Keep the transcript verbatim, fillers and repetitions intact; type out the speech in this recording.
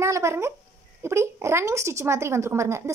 பின்னால பாருங்க, இப்படி ரன்னிங் ஸ்டிச் மாதிரி வந்திருக்கும் பாருங்க. இந்த.